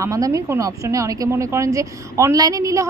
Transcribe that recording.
দামাদামির কোনো অপশন নেই। অনেকে মনে করেন যে অনলাইনে নিলে।